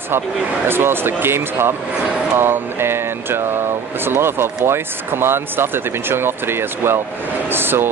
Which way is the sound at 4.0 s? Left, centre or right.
Right.